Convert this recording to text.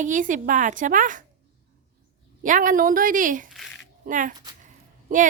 20 บาทใช่ปะ ย่างอันนู้นด้วยดิ นะ เนี่ย